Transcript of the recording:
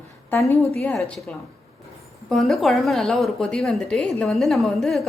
தண்ணி ஊற்றியே அரைச்சிக்கலாம். இப்போ வந்து குழம்பு நல்லா ஒரு கொதி வந்துட்டு இதில் வந்து நம்ம வந்து